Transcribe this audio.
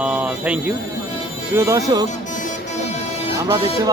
Thank you. প্রিয় দর্শক, আমরা দেখতে।